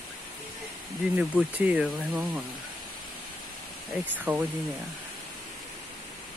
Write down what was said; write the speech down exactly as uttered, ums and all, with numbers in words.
D'une beauté vraiment extraordinaire.